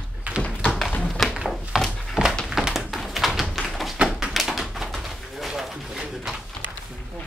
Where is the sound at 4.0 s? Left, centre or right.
Centre.